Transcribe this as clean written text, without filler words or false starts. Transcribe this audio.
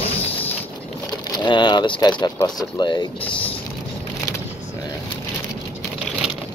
Oh, this guy's got busted legs. There.